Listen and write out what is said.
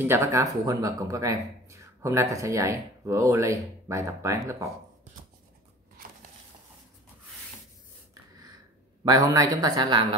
Xin chào tất cả phụ huynh và cùng các em. Hôm nay thầy sẽ giải vở ô ly bài tập toán lớp 1. Bài hôm nay chúng ta sẽ làm là